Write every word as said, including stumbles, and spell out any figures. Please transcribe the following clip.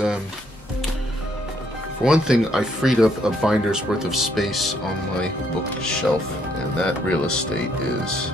Um, for one thing, I freed up a binder's worth of space on my bookshelf, and that real estate is